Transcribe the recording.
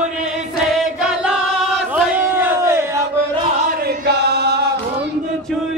से गला सैयद अबरार का। छुरी।